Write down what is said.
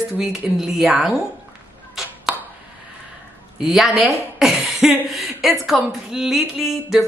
Week in Liang. Yane. It's completely different.